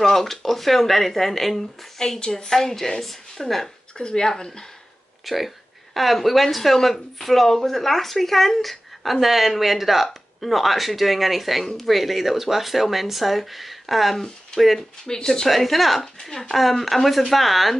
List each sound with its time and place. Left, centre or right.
0.0 s speech: centre
2.0 s a woman's voice: centre
4.0 s a woman's voice: left
5.2 s speech: centre
15.0 s a woman's voice: centre
15.4 s speech: centre
16.2 s a woman's voice: centre